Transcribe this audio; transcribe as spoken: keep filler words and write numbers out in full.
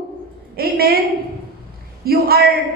Amen? You are.